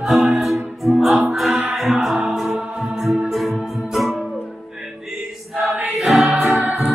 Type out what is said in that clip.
Of my heart. Feliz Navidad.